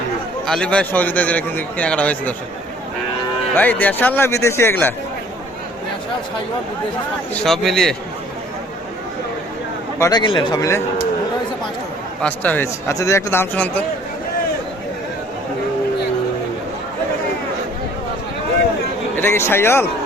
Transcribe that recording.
আলী ভাই সহযোগিতা যেটা কিন্তু কেনাকাটা হয়েছে দর্শক। ভাই, দেশাল না বিদেশি এগুলা? সব মিলিয়ে কয়টা কিনলেন সব মিলিয়ে? পাঁচটা হয়েছে। আচ্ছা, দুই একটা দাম শোনান তো। এটা কি সাইল?